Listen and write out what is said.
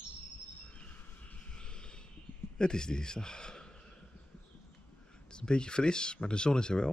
Het is dinsdag. Het is een beetje fris, maar de zon is er wel.